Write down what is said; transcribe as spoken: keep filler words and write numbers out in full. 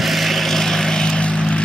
(no speech)